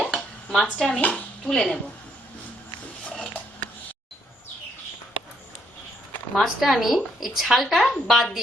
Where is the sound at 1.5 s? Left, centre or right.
Centre.